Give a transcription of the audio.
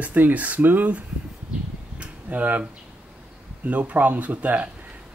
This thing is smooth. No problems with that.